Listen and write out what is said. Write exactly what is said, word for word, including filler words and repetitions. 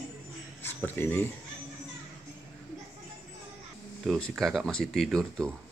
Seperti ini. Tuh si kakak masih tidur tuh.